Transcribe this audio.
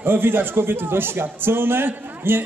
O, widać, kobiety doświadczone. Nie.